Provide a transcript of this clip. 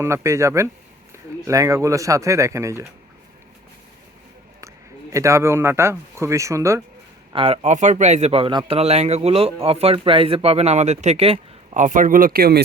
ওড়না পেয়ে যাবেন লেহেঙ্গাগুলোর সাথে। দেখেন এই যে এটা হবে ওড়নাটা, খুবই সুন্দর। আর অফার প্রাইসে পাবেন আপনারা লেহেঙ্গাগুলো, অফার প্রাইসে পাবেন আমাদের থেকে। অফারগুলো কেউ মিস।